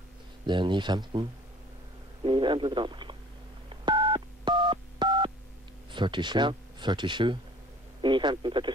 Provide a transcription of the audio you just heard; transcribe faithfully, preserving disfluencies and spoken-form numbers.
Det er ni femten. Ni, vent litt grann. førtisju. Ja. førtisju. ni femten.